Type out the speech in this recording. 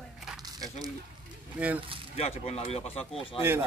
Eso Mira. Ya, pues en la vida pasa cosas. Mira.